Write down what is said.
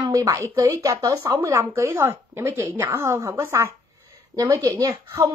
57 kg cho tới 65 kg thôi nha mấy chị, nhỏ hơn không có size nha mấy chị nha. Không.